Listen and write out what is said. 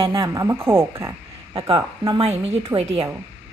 น้ำเอามาโขลกค่ะ แล้วก็หน่อไม้มีอยู่ถ้วยเดียว